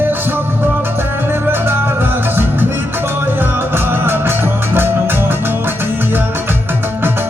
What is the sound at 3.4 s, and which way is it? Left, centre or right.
Music, right.